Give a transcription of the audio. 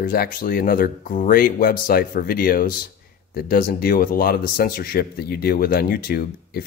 There's actually another great website for videos that doesn't deal with a lot of the censorship that you deal with on YouTube. If